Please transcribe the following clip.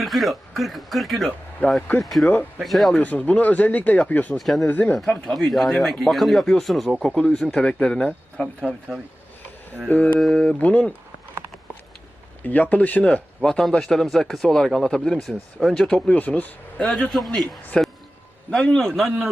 40 kilo. 40 kilo. Yani 40 kilo şey alıyorsunuz. Bunu özellikle yapıyorsunuz kendiniz, değil mi? Tabii. Yani Ne demek ki? bakım yapıyorsunuz o kokulu üzüm tebeklerine. Tabii. Evet. Bunun yapılışını vatandaşlarımıza kısa olarak anlatabilir misiniz? Önce topluyorsunuz. Önce toplayın. Naylon.